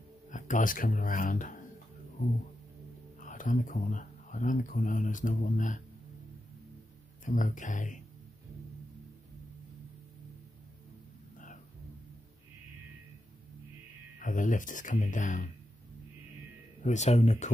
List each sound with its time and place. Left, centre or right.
0.3 s speech: left
3.2 s speech: left
7.2 s speech: left
11.3 s a sound: left
14.2 s speech: left
16.8 s speech: left